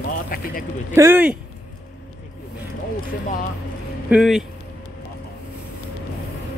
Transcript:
Maatakin näkyy. Hyi! Nousemaan. Hyi!